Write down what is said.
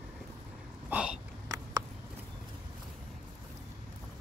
Oh.